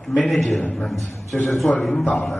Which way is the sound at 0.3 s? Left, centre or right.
Centre.